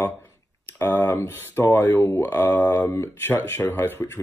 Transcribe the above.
style chat show host, which